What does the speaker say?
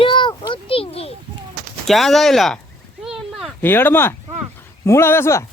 ક્યાં જાયલા? હેડમાં મૂળા વેસવા.